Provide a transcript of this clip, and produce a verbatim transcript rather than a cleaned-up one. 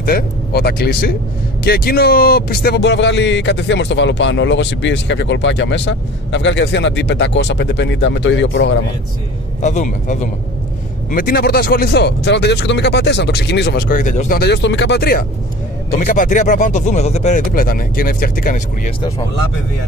Όταν κλείσει. Και εκείνο πιστεύω μπορεί να βγάλει κατευθείαν μόλις το βάλω πάνω, λόγω συμπίεσης και κάποια κολπάκια μέσα, να βγάλει κατευθείαν αντί πεντακόσια, πεντακόσια πενήντα με το ίδιο πρόγραμμα. Έτσι. Θα δούμε, θα δούμε. Με τι να πρωτασχοληθώ. Θέλω να τελειώσω και το ΜΚ τέσσερα, να το ξεκινήσω βασικό, όχι τελειώσω. Θέλω να τελειώσω το ΜΚ τρία. Το ΜΚ τρία πρέπει να πάμε να το δούμε εδώ, δεν πέρα, δίπλα ήταν και να φτιαχτήκαν οι σκουριές, τέλος πάντων. Πολλά πεδία.